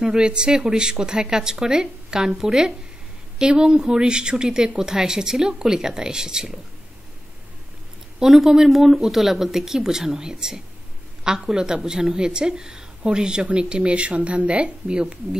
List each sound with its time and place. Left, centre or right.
0.0 s a woman's voice: centre
8.2 s a woman's voice: centre